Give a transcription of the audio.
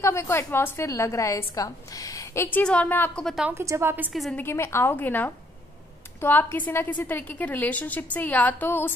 का मेरे को एटमॉस्फेयर लग रहा है इसका। एक चीज़ और मैं आपको बताऊं कि जब आप इसकी ज़िंदगी में आओगे ना, तो आप किसी ना किसी तरीके के रिलेशनशिप से या तो उस